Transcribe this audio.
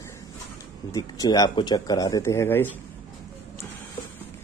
दिख आपको चेक करा देते हैं गाइस।